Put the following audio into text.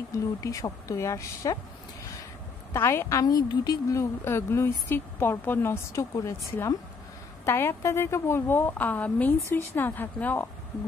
গ্লুটি শক্ত হয়ে আসছে। তাই আমি দুটি গ্লু স্টিক পরপর নষ্ট করেছিলাম। তাই আপনাদেরকে বলবো, মেইন সুইচ না থাকলেও।